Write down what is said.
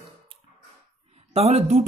তাহলে দুটো।